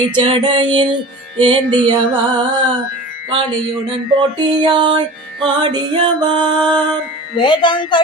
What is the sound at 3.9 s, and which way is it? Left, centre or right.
Music, centre.